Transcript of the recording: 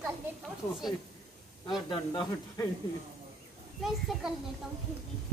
कर लेता हूँ इससे। हाँ, डंडा उठाएंगे। मैं इससे कर लेता हूँ फिर भी।